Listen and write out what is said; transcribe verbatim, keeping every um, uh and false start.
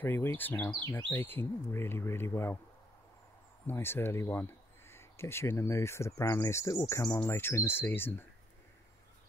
Three weeks now, and they're baking really, really well. Nice early one. Gets you in the mood for the Bramleys that will come on later in the season.